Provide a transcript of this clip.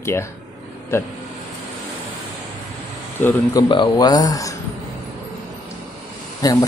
Ya. Dan turun ke bawah. Yang